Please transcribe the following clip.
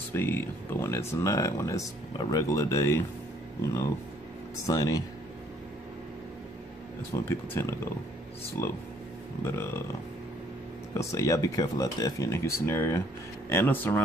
Speed. But when it's not, when it's a regular day, you know, sunny, that's when people tend to go slow. But I say y'all be careful out there if you're in the Houston area and the surrounding.